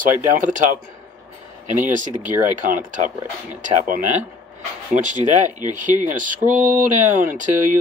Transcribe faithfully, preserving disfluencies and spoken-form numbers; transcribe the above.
Swipe down for the top, and then you're gonna see the gear icon at the top right. You're gonna tap on that. And once you do that, you're here, you're gonna scroll down until you